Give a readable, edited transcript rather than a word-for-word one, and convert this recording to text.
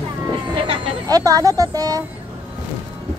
Ito, ano to, te?